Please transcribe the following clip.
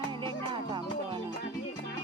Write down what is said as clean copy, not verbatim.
เลขหน้าสามตัวน่ะ